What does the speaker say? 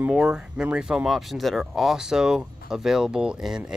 More memory foam options that are also available in